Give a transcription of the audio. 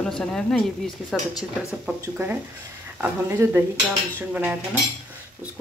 लहसुन है ना, ये भी इसके साथ अच्छी तरह से पक चुका है। अब हमने जो दही का मिश्रण बनाया था ना, उसको।